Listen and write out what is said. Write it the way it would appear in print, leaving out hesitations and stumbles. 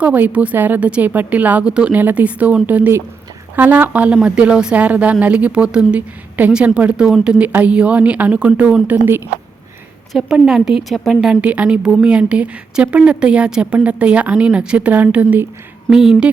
ఒకవైపు శారద చేపట్టి లాగుతూ నిలదీస్తూ ఉంటుంది. అలా వాళ్ళ మధ్యలో శారద నలిగిపోతుంది, టెన్షన్ పడుతూ ఉంటుంది, అయ్యో అని అనుకుంటూ ఉంటుంది. చెప్పండి ఆంటీ, చెప్పండి ఆంటీ అని భూమి అంటే, చెప్పండి అత్తయ్య, చెప్పండి అత్తయ్య అని నక్షత్ర అంటుంది. మీ ఇంటి